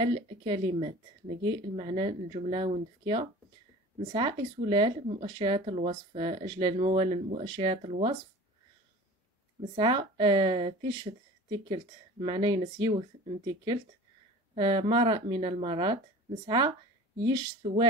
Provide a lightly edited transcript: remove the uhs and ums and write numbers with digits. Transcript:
الكلمات. Nagi lmeɛna n lǧumla wen-d-fkiɣ. Nesɛa isulal, مؤشرات الوصف, ajlal n wawalen, مؤشرات الوصف. Nesɛa tict tikkelt, lmeɛna-ines yiwet n tikkelt, مرة من المرات. Nesɛa yict wass.